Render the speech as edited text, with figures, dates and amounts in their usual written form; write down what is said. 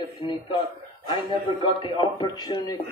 And he thought, I never got the opportunity.